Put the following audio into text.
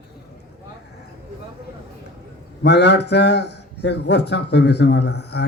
मला वाटतं एक गोष्ट सांगतो मी तुम्हाला.